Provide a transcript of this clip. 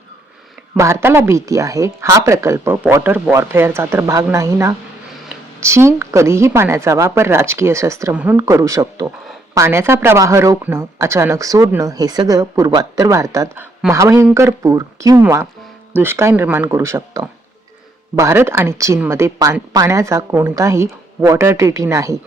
भारताला भीती आहे, हा प्रकल्प वॉटर वॉरफेअरचा तर भाग नाही ना? चीन कधीही पाण्याचा वापर राजकीय शस्त्र म्हणून करू शकतो. पाण्याचा प्रवाह रोखणं, अचानक सोडणं, हे सगळं पूर्वोत्तर भारतात महाभयंकर पूर किंवा दुष्काळ निर्माण करू शकतं. भारत आणि चीनमध्ये पाण्याचा कोणताही वॉटर ट्रिटी नाही.